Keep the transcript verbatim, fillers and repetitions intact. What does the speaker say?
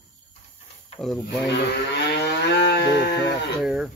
A little Brahma bull calf there.